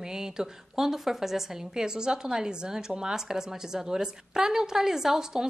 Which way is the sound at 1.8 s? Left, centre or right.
Centre.